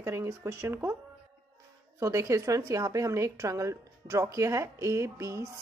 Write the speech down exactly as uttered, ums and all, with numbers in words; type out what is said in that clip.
करेंगे इस क्वेश्चन को। सो, देखिए स्टूडेंट्स, यहाँ पे हमने एक ट्रायंगल ड्रॉ किया है ए बी।